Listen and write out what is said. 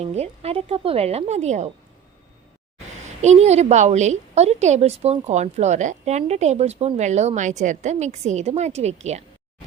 എങ്കിൽ അര കപ്പ് വെള്ളം മതിയാവും. ഇനി ഒരു ബൗളിൽ 1 table spoon cornflour 2 table spoon വെള്ളവുമായി ചേർത്ത് മിക്സ് ചെയ്ത് മാറ്റി വയ്ക്കുക.